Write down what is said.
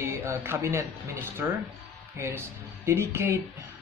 Cabinet minister is dedicate.